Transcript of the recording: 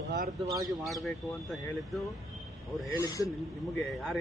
ಸೌಹಾರ್ದವಾಗಿ ಮಾಡಬೇಕು ಅಂತ ಹೇಳಿದ್ದು, ಅವ್ರು ಹೇಳಿದ್ದು ನಿಮಗೆ ಯಾರು.